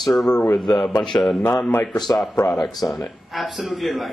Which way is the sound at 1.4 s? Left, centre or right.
Left.